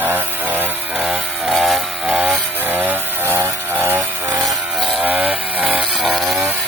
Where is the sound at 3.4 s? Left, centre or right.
Right.